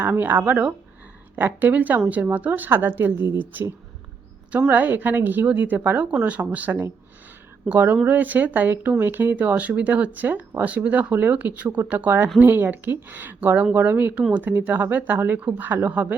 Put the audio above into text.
আমি আবারও 1 টেবিল চামচের মতো সাদা তেল দিয়ে দিচ্ছি। তোমরা এখানে ঘিও দিতে পারো, কোনো সমস্যা নেই। গরম রয়েছে তাই একটু মেখে নিতে অসুবিধা হচ্ছে, অসুবিধা হলেও কিছু করার নেই আর কি। গরম গরমই একটু মথে নিতে হবে, তাহলে খুব ভালো হবে।